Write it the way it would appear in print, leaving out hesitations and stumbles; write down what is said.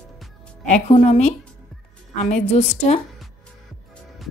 এখন আমি আমের জুসটা।